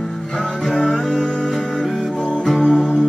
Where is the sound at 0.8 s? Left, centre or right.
Centre.